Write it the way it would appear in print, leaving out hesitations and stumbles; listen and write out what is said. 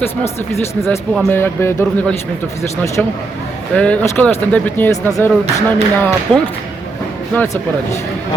To jest mocny fizyczny zespół, a my jakby dorównywaliśmy im tą fizycznością. No szkoda, że ten debiut nie jest na zero lub przynajmniej na punkt, no ale co poradzić.